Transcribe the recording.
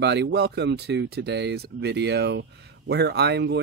Everybody, welcome to today's video where I am going